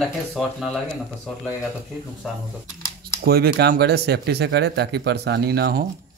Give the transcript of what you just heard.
रखें, शॉर्ट ना लगे, ना तो शॉर्ट लगेगा तो फिर नुकसान हो सकता है। कोई भी काम करे सेफ्टी से करे ताकि परेशानी ना हो।